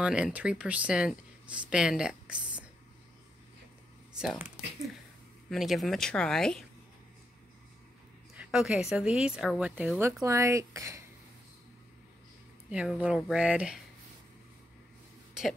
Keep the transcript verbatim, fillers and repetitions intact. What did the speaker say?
And three percent spandex. So I'm gonna give them a try. Okay, so these are what they look like. They have a little red tip.